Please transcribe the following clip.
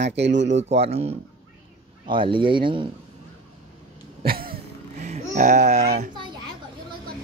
គេលួចលុយគាត់ហ្នឹងឲ្យអាលាយហ្នឹងអឺ។